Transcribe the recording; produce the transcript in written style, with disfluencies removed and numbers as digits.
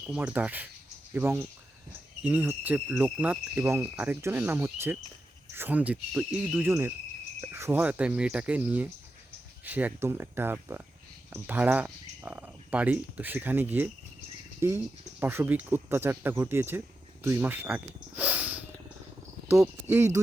কুমার দাস এবং ইনি হচ্ছে লোকনাথ এবং আরেকজনের নাম হচ্ছে সঞ্জিত। তো এই দুজনের সহায়তায় মেয়েটাকে নিয়ে সে একদম একটা ভাড়া বাড়ি, তো সেখানে গিয়ে এই পাশবিক অত্যাচারটা ঘটিয়েছে 2 মাস আগে। তো এই দুই